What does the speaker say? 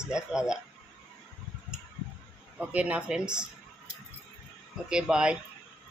కాదా? ఓకేనా friends? Okay, bye.